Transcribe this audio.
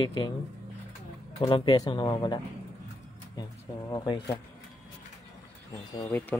Clicking, walang piyesang nawawala. Yan, so okay siya. Yan, so wait ko.